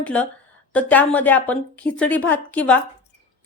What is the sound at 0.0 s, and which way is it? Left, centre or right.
A woman's voice, centre.